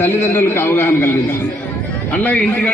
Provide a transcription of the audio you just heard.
తల్లిదండ్రులకు అవగాహన కలిగించాలి. అలాగే ఇంటికాడ.